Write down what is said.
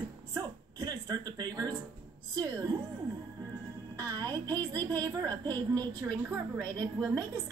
So, can I start the pavers? Soon. Ooh. I, Paisley Paver of PaveNature Incorporated, will make this